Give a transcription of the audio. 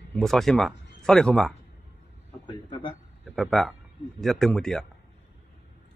没烧心嘛，烧的很嘛。还可以，拜拜。拜拜，你在等么的？